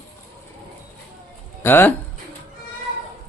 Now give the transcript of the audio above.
હા.